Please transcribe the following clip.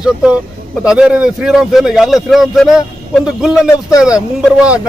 ಮತ್ತು ಅದೇ ರೀತಿ ಶ್ರೀರಾಮ್ ಸೇನೆ, ಈಗಾಗಲೇ ಶ್ರೀರಾಮ್ ಸೇನೆ ಒಂದು ಗುಲ್ಲನ್ನು ಎಬ್ಬಿಸ್ತಾ ಇದೆ. ಮುಂಬರುವ.